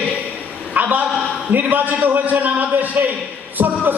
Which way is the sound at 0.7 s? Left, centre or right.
Right.